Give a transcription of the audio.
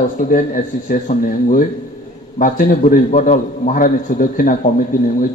Student Association ni wngwi, ba chini bwrwi bodol Maharani Sudakshina Committee ni wngwi.